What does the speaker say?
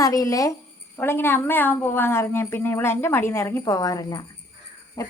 അറിയില്ലേ, ഇവളിങ്ങനെ അമ്മയാവാൻ പോവാന്ന് അറിഞ്ഞാൽ പിന്നെ ഇവൾ എന്റെ മടിയിൽ നിന്ന് ഇറങ്ങി പോവാറില്ല.